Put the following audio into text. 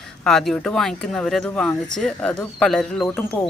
ആദ്യമായിട്ട് വാങ്ങിക്കുന്നവരത് വാങ്ങിച്ച് അത് പലരിലോട്ടും പോകും.